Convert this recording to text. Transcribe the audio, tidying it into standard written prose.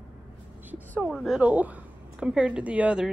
She's so little compared to the others.